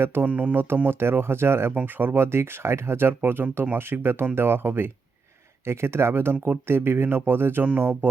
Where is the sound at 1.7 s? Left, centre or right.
Right.